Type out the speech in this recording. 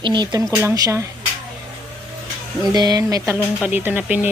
Initon ko lang siya. And then, may talong pa dito na.